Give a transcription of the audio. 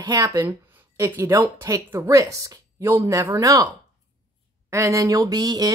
Happen if you don't take the risk. You'll never know. And then you'll be